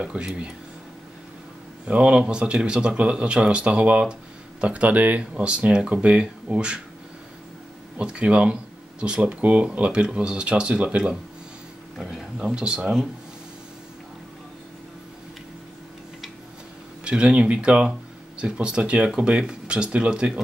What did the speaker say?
Jako živý. Jo, no v podstatě, kdybych to takhle začal roztahovat, tak tady vlastně jakoby už odkrývám tu slepku z části s lepidlem. Takže dám to sem. Přivřením víka si v podstatě jakoby přes tyhle ty